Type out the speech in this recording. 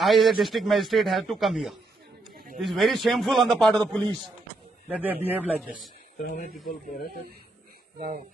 I, as a district magistrate, have to come here. It is very shameful on the part of the police that they behave like this. Sir, how many people were arrested?